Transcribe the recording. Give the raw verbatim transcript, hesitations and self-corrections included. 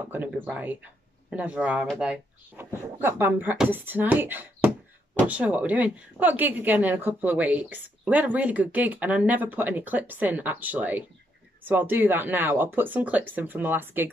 Not gonna be right. They never are, are they? I've got band practice tonight. Not sure what we're doing. I've got a gig again in a couple of weeks. We had a really good gig and I never put any clips in, actually. So I'll do that now. I'll put some clips in from the last gig.